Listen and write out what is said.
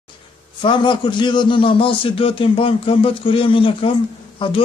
Femra kur të lidhet në namaz si duhet t'i mbajmë këmbët kur jemi në këmbë, a duhet.